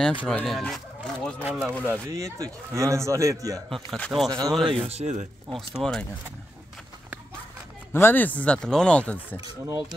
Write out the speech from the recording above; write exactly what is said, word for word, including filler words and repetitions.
Ham chiroyli ekan. Bu osmonlar bo'ladi, yetuk. Yelin solayotgan. Haqiqatda osti bor ekan. O'xshaydi. Osti bor ekan. Nima deysiz, Izzatilla, o'n olti desa? o'n olti.